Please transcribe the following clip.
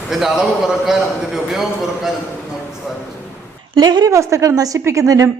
ഇതിന്റെ അളവ് കുറക്കാനും ഇതിന്റെ ഉപയോഗം കുറക്കാനും നമുക്ക് സാധിച്ചു. ലഹരി വസ്തുക്കൾ നശിപ്പിക്കുന്നതിനും.